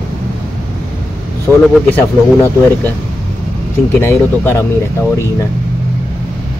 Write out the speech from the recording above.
Solo porque se aflojó una tuerca sin que nadie lo tocara. Mira, está original.